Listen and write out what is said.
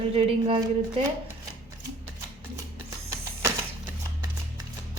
Reading ಆಗಿರುತ್ತೆ.